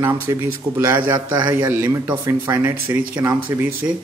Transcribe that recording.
नाम से भी इसको बुलाया जाता है या limit of infinite series के नाम से भी इसे।